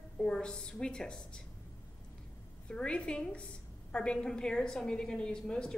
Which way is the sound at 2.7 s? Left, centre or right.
Centre.